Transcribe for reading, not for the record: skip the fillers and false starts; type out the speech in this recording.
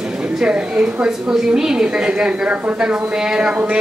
Cioè, Cosimini per esempio raccontano come era, come.